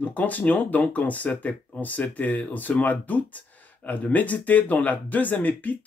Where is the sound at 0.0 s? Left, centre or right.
Left.